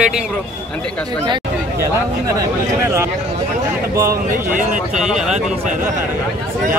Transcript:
Waiting bro, అంతే కష్టంగా. ఎలా ఉంది? ఎంత బాగుంది, ఏం నచ్చాయి, ఎలా తీశారు?